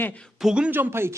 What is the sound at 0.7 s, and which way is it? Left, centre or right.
Speech, right.